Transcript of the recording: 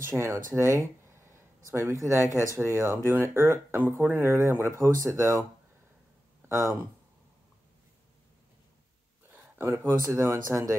Channel. Today, it's my weekly diecast video. I'm doing it. I'm recording it early. I'm gonna post it though. I'm gonna post it though on Sunday.